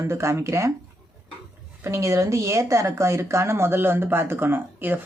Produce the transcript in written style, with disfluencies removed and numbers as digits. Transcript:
வந்து காமிக்கிறேன். இப்போ நீங்கள் இதில் வந்து ஏற்ற இறக்கம் இருக்கான்னு முதல்ல வந்து பார்த்துக்கணும். இதை.